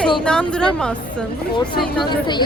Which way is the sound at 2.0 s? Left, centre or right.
Centre.